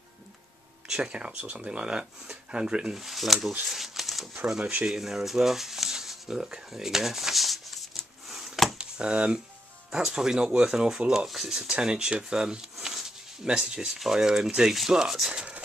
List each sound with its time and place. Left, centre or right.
0.8 s speech: centre
3.0 s speech: centre
3.6 s a sound: centre
4.6 s speech: right
4.8 s a sound: centre
8.7 s a sound: centre
9.8 s speech: centre
11.2 s speech: centre
11.7 s speech: centre